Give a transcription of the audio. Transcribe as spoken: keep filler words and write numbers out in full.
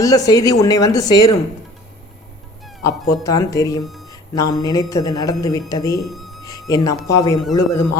நல்ல செய்தி உன்னை வந்து சேரும். அப்போத்தான் தெரியும், நாம் நினைத்தது நடந்து விட்டதே, என் அப்பாவை முழுவதும்.